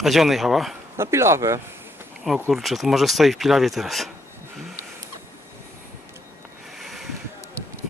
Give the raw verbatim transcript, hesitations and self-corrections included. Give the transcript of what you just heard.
A gdzie ona jechała? Na Pilawę. O kurczę, to może stoi w Pilawie teraz.